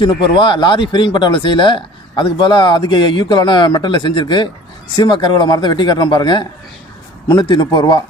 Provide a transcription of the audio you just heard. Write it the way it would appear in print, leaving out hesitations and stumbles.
330 ரூபா. Lorry freeing பட்டாவில் செய்யலை, அதுக்கு பதிலாக அதுக்கு ஈக்குவலான மெட்டலில் செஞ்சுருக்கு. சீமை கருவேல மரத்தை வெட்டி காட்டுறோம் பாருங்கள். 330 ரூபா.